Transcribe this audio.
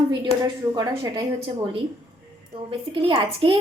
ভিডিওটা শুরু করা সেটাই হচ্ছে বলি। তো বেসিক্যালি আজকে